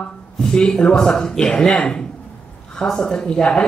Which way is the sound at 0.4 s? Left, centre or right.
Centre.